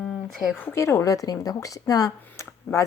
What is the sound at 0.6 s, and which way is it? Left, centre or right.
Speech, left.